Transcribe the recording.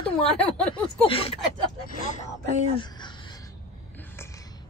तुम्हारे मारे उसको।